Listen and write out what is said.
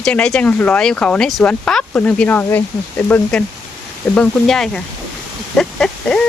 จังไดจังลอยเขาในสวนปั๊บพุ่นหนึงพี่น้องเอ้ยไปเบิ่งกัน ไปเบิ่งคุณยายค่ะ